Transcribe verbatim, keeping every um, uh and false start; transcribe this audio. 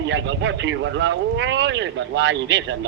อยากก็บ่ถือบัดว่าโอ้ยบัดว่าอีกเด้ซั่น